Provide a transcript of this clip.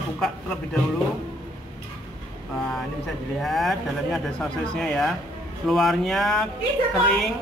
Buka terlebih dahulu. Nah, ini bisa dilihat dalamnya ada sosisnya ya. Luarnya kering.